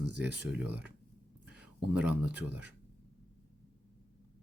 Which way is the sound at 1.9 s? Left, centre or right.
Centre.